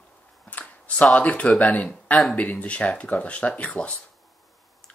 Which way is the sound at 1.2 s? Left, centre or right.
Left.